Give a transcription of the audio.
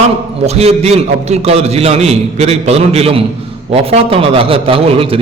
மொஹியுத்தீன் அப்துல் காதர் ஜீலானி பிறை 11இலும் வஃபாத்தானதாக தகவல்கள்.